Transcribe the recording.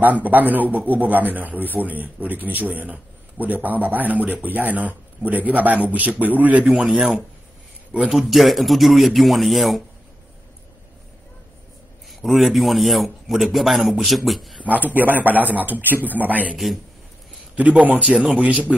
Bàbá mi náà, ó gbọ́ bàbá mi náà lórí fóònù yẹn, lórí kíní ṣó yẹn náà. Mo dẹ̀ pa àwọn bàbá yẹn náà, mo dẹ̀ pè ìyá yẹn náà, mo dẹ̀ gbé bàbá yẹn, mo gbé ṣépè. Olórí ẹbí wọn nìyẹn o. Ẹni tó jẹ́ olórí ẹbí wọn nìyẹn o. Olórí ẹbí wọn nìyẹn o. Mo dẹ̀ gbé bàbá yẹn náà, mo gbé ṣépè. Màá tún pè bàbá yẹn padà láti màá tún ṣépè fún bàbá yẹn again, torí bọ́ ọmọ tiẹ̀ náà bóyá ṣépè.